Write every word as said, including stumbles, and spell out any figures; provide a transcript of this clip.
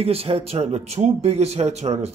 Biggest head turn, the two biggest head turners.